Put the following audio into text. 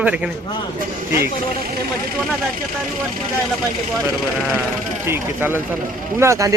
बरोबर आहे की नाही? ठीक. परवडत नाही, म्हणजे 2000च्या तरी वरती जायला पाहिजे बुवा. बरोबर, हा, ठीक आहे, चालेल चालेल. उन्हाळा कांदे.